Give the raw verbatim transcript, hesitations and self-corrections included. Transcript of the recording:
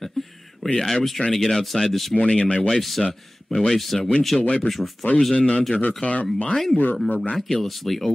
Wait, I was trying to get outside this morning, and my wife's uh, my wife's uh, windshield wipers were frozen onto her car. Mine were miraculously